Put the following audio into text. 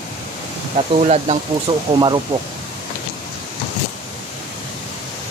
Katulad ng puso ko marupok.